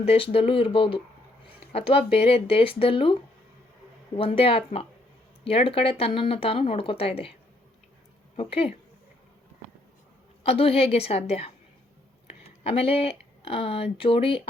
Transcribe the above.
ದೇಶದಲ್ಲೂ ಇರ್ಬೋದು ಅಥವಾ ಬೇರೆ ದೇಶದಲ್ಲೂ ಒಂದೇ ಆತ್ಮ ಎರಡು ಕಡೆ ತನ್ನನ್ನು ತಾನು ನೋಡ್ಕೋತಾ ಇದೆ. ಓಕೆ, ಅದು ಹೇಗೆ ಸಾಧ್ಯ? ಆಮೇಲೆ ಜೋಡಿ.